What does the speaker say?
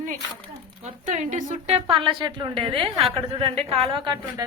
మొత్తం ఇంటి చుట్టే పండ్ల చెట్లు ఉండేది. అక్కడ చూడండి కాలువ కట్టు ఉంటది.